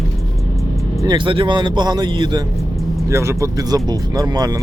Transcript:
Ні, кстати, вона непогано їде. Я вже підзабув. Нормально.